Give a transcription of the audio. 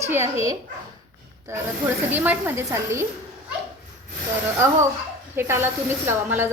आहे तर थोडंसं डीमार्टमध्ये चालली. तर अहो, हे टाला तुम्हीच लावा मला.